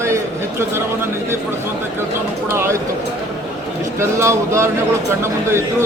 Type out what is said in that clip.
ಹೆಚ್ಚು ದರವನ್ನು ನಿಗದಿಪಡಿಸುವಂಥ ಕೆಲಸವನ್ನು ಕೂಡ ಆಯಿತು. ಇಷ್ಟೆಲ್ಲ ಉದಾಹರಣೆಗಳು ಕಣ್ಣ ಮುಂದೆ ಇದ್ದರೂ.